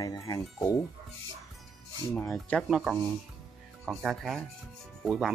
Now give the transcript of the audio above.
Này là hàng cũ nhưng mà chất nó còn kha khá, bụi bặm.